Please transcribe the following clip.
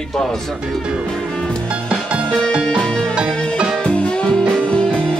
Bars.